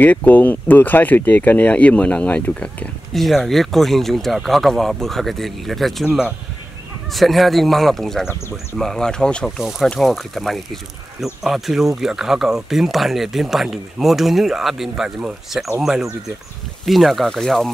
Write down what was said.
Ge kong bö khai thlü te ka ne yang i mö na ngai tu ka kya. Ila ge ko hin jung ta ka ka wa bö kha ka te ki le phe chun ma. Sen ha ding mang a pung zang ka bö. Ma 5000, 6000, 7000 khi ta mani ki ju. Lu a phi lo ki a ka ka bin pan le bin pan du. Mo du nu a bin pan mo. Se om mai lo ki te. Bi na ka ka ya om.